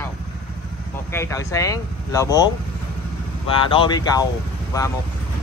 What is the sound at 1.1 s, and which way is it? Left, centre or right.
Speech, centre.